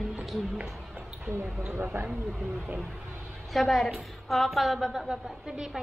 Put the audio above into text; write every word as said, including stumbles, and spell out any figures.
Gini. Iya, bapak-bapak gitu mungkin. Sabar. Oh, kalau bapak-bapak tuh dipanggil.